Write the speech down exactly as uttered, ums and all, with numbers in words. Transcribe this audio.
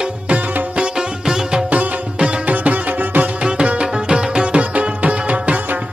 (no speech)